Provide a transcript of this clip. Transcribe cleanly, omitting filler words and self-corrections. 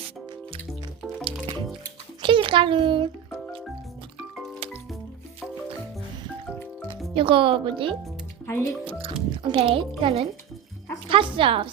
치즈가루. 이거 뭐지? Garlic 소스. 오케이. 이거는 핫소스.